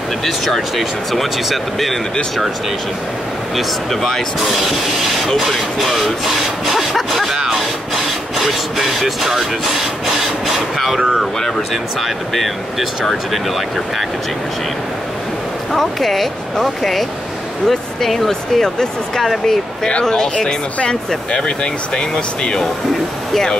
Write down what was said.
The discharge station. So once you set the bin in the discharge station, this device will open and close the valve, which then discharges the powder or whatever's inside the bin, discharge it into like your packaging machine. Okay, okay. Stainless steel. This has got to be fairly expensive. Everything's stainless steel. Yeah.